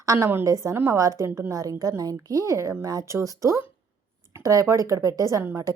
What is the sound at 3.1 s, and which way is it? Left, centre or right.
A woman's voice, right.